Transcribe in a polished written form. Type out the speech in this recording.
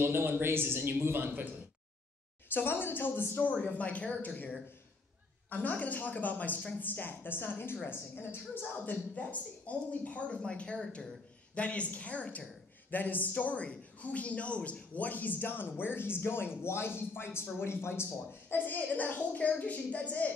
No one raises, and you move on quickly. So if I'm going to tell the story of my character here, I'm not going to talk about my strength stat. That's not interesting. And it turns out that that's the only part of my character that is character, that is story, who he knows, what he's done, where he's going, why he fights for what he fights for. That's it. And that whole character sheet, that's it.